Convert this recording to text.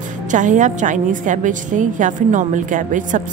चाहे आप Chinese cabbage लें या फिर नॉर्मल कैबेज, सब।